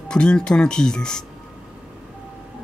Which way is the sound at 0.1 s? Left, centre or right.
Centre.